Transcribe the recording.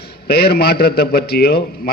பெயர் மாற்றத்தை பற்றியோ.